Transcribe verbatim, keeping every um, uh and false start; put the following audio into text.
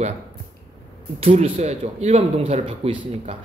뭐야? do를 써야죠. 일반 동사를 받고 있으니까.